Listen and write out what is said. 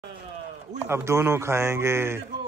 अब दोनों खाएंगे।